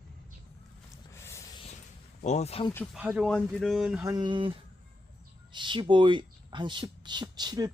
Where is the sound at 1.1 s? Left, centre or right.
Centre.